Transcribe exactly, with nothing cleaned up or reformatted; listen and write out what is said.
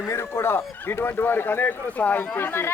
మీరు కూడా ఇటువంటి వారికి అనేకులు సహాయం చేసి.